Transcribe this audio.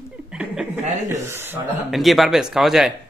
কি পারবেস খাওয়া যায়?